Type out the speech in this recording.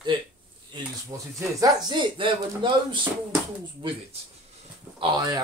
It is what it is. That's it. There were no small tools with it. I